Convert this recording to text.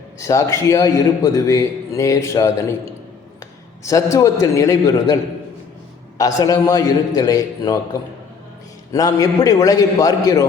சாட்சியாய் இருப்பதுவே நேர் சாதனை. சத்துவத்தில் நிலை பெறுதல், அசலமாய் இருத்தலே நோக்கம். நாம் எப்படி உலகை பார்க்கிறோம்?